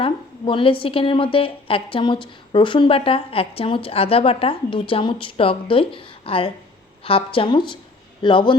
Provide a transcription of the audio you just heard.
Boneless চিকেনের মধ্যে 1 চামচ রসুন বাটা, 1 চামচ আদা বাটা, 2 চামচ টক দই আর হাফ চামচ লবণ।